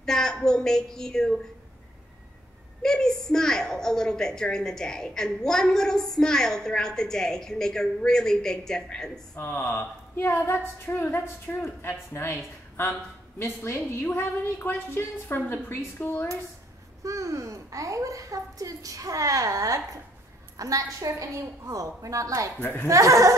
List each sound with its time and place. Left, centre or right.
0.0 s a woman's voice: centre
2.8 s a woman's voice: centre
9.4 s a woman's voice: left
13.4 s a woman's voice: left
13.7 s a woman's voice: left
17.0 s a child's voice: right
22.6 s a woman's voice: left
22.8 s a child's voice: right